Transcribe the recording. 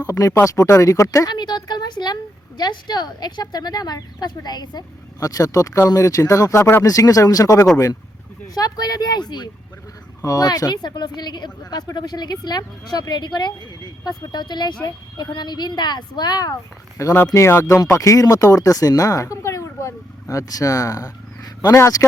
আপনি পাসপোর্টটা রেডি করতে? আমি তৎকাল মারছিলাম, জাস্ট এক সপ্তাহের মধ্যে আমার পাসপোর্ট আয় গেছে। আচ্ছা, তৎকাল মেরেছেন। তারপরে আপনি সিগনেচার কবে করবেন? সব কইরা দিয়ে আইছি। ও আচ্ছা। গুয়াহাটি সার্কেল অফিসে লেগে, পাসপোর্ট অফিসে লেগেছিলাম, সব রেডি করে পাসপোর্টটাও চলে এসে এখন আমি বিন্দাস। ওয়াও। এখন আপনি একদম পাখির মতো উড়তেছেন না? এরকম করে উঠবো আমি। আচ্ছা, মানে আজকে।